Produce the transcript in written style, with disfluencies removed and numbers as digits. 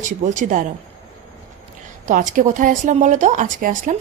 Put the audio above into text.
বলছি দাঁড়াও। তো আজকে কোথায় আসলাম বলো তো? আজকে আসলাম।